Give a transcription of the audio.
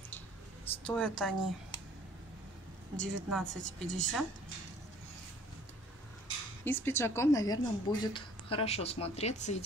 Стоят они 19,50. И с пиджаком, наверное, будет хорошо смотреться.